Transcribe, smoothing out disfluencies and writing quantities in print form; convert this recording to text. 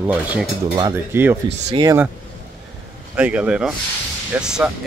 Lojinha aqui do lado aqui, oficina. Aí, galera, ó. Essa